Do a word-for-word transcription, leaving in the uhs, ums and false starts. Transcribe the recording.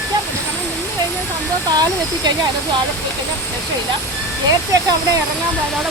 കാരണം നിന്ന് കഴിഞ്ഞാൽ സംഭവം കാല് തെറ്റിക്കഴിഞ്ഞാൽ അതിനകത്ത് താഴെ പോയി കഴിഞ്ഞാൽ രക്ഷയില്ല. നേരത്തെയൊക്കെ അവിടെ ഇറങ്ങാൻ പോയത് അവിടെ.